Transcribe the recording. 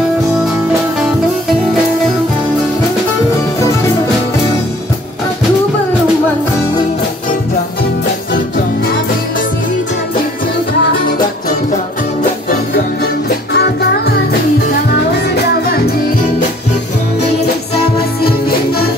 Aku belum mandi, tapi masih cantik juga. Apalagi kalau sudah mandi, mirip sama si Firman.